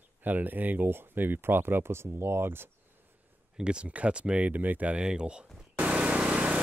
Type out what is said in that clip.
at an angle, maybe prop it up with some logs and get some cuts made to make that angle.